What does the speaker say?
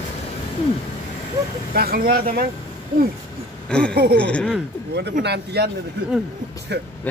Nah, keluar teman. Gua tuh penantian gitu.